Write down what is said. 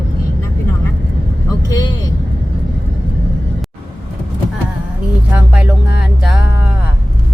เองนะพี่น้องนะ โอเค นี่ทางไปโรงงานจ้า